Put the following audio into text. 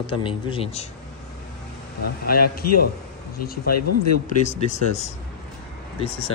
Também, viu, gente? Tá? Aí aqui, ó, a gente vai... Vamos ver o preço desses.